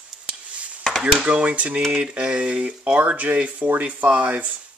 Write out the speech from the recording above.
You're going to need a RJ45